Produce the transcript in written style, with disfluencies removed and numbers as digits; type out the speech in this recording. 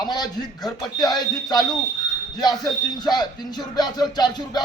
आम्हाला जी घरपट्टी आहे, जी चालू जी असेल 300 रुपये असेल, 400 रुपये.